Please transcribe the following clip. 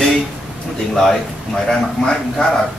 Nó tiện lợi. Ngoài ra mặt máy cũng khá là.